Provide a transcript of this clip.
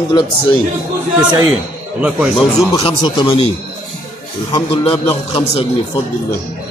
لله ب 90. 90. والله كويس. موزون ب 85. الحمد لله بناخد 5 جنيه بفضل الله.